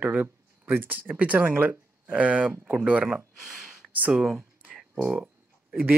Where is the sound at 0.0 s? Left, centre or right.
Right.